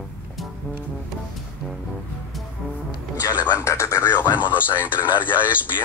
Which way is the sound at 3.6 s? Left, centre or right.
Left.